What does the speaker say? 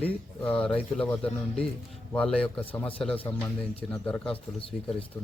రైతుల వద్ద నుండి వాళ్ళ యొక్క సమస్యలకు సంబంధించిన దరఖాస్తులు స్వీకరిస్తున్నారు.